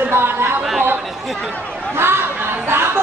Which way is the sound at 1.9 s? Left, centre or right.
Right.